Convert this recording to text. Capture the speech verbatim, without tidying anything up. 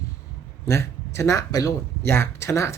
นะชนะไปโลดอยากชนะ